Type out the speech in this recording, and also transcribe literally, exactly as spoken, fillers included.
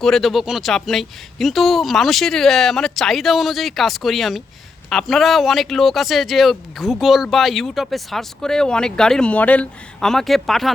করে দেবো, কোনো চাপ নেই। কিন্তু মানুষের মানে চাহিদা অনুযায়ী কাজ করি আমি। আপনারা অনেক লোক আছে যে গুগল বা ইউটিউবে সার্চ করে অনেক গাড়ির মডেল আমাকে পাঠান।